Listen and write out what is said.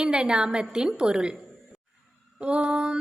இந்த நாமத்தின் பொருள். ஓம்.